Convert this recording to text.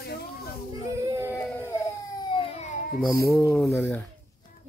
Iqma mur na le.